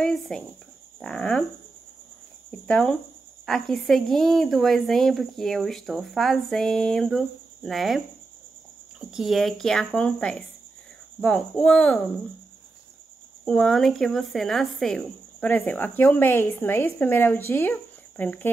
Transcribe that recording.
Exemplo, tá? Então, aqui seguindo o exemplo que eu estou fazendo, né? O que é que acontece? Bom, o ano em que você nasceu. Por exemplo, aqui é o mês, não é isso? Primeiro é o dia. Por exemplo, quem